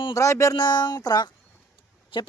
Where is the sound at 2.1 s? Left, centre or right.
Left.